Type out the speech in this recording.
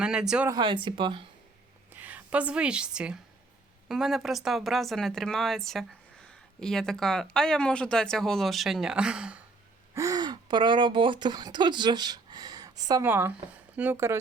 Мене дьоргає, типа, по звичці. У мене просто образа не тримається. І я така, а я можу дати оголошення про роботу. Тут же ж сама. Ну, коротше.